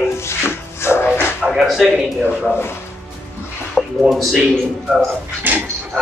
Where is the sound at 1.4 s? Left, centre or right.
Centre.